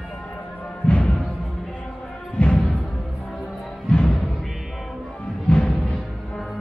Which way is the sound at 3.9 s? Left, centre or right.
Centre.